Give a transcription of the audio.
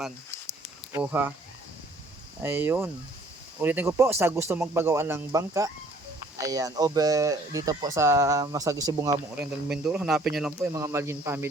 Oha. Ayun. Ulitin ko po, sa gusto magpagawa ng bangka, ayan, over dito po sa Masagisi Bongabong Oriental Mindoro, hanapin nyo lang po yung mga Malin family.